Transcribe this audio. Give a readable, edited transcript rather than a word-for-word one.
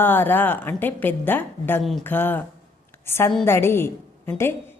అంటే పెద్ద డంక. సందడి అంటే